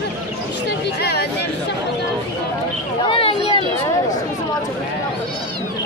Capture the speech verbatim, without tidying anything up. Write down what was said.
Hemen yenmiş.